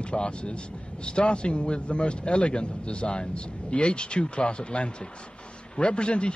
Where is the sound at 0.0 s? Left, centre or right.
Left.